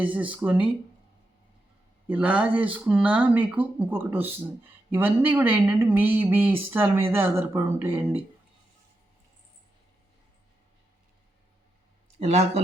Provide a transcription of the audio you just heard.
చేసేసుకొని ఇలా చేసుకున్నా మీకు ఇంకొకటి వస్తుంది. ఇవన్నీ కూడా ఏంటంటే మీ మీ ఇష్టాల మీద ఆధారపడి ఉంటాయండి. ఎలా.